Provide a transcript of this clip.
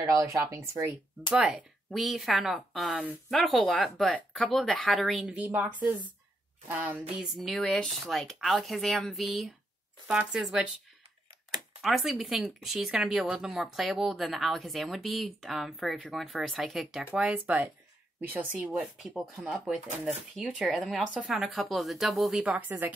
$100 shopping spree. But we found out, not a whole lot, but a couple of the Hatterene V boxes. These newish, like, Alakazam V boxes, which honestly, we think she's going to be a little bit more playable than the Alakazam would be for if you're going for a psychic deck-wise, but we shall see what people come up with in the future. And then we also found a couple of the double V boxes.